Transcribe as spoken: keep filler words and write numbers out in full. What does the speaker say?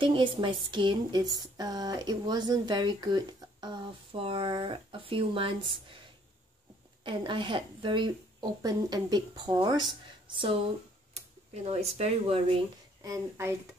Thing is, my skin is uh, it wasn't very good uh, for a few months, and I had very open and big pores, so you know it's very worrying. And I